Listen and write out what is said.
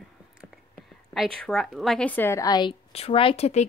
I try, like I said, I try to think